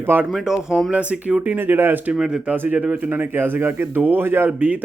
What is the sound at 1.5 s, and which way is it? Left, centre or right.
Speech, right.